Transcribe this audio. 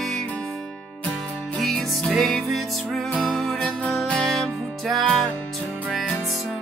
He is David's root and the Lamb who died to ransom.